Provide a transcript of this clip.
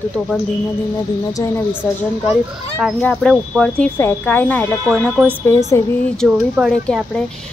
તો પણ ધીમે ધીમે ધીમે જઈને વિસર્જન કર્યું, કારણ કે આપણે ઉપરથી ફેંકાય ના, એટલે કોઈને કોઈ સ્પેસ એવી જોવી પડે કે આપણે.